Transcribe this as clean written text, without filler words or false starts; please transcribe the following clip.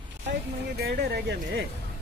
Bike मंगे गैडे रह गया मैं।